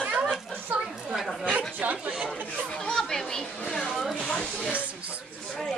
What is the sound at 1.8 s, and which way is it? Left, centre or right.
Chatter, right.